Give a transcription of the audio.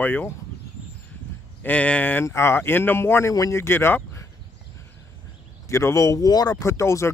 Oil. And in the morning when you get up, get a little water, put those